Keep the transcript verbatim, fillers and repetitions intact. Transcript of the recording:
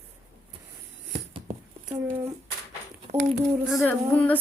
Tamam. Oldu orası da. Hadi Bunu da.